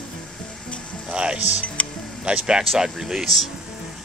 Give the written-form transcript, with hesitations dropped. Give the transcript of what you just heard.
Nice. Nice backside release.